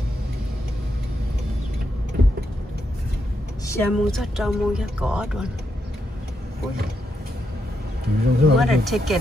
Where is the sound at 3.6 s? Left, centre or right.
Centre.